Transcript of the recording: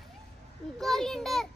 Coriander.